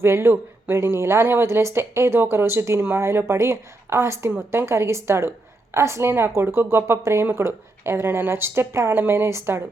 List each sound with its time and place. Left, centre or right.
0.0 s speech: right